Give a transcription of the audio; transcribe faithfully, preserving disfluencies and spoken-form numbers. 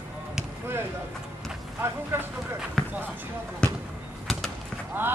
Nu i-ai dat. Hai, fă ca și.